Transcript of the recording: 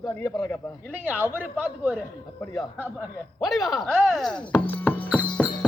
நீயே பரவாயில்லப்பா. இல்லைங்க, அவரு பாத்துக்குவாரு. அப்படியா? ஆமாங்க. ஓடி வா. ஆ.